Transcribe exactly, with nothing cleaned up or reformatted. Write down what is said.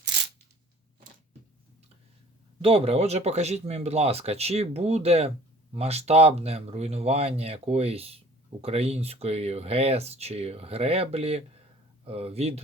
Добре, отже, покажіть мені, будь ласка, чи буде масштабним руйнування якоїсь української ГЕС чи греблі е, від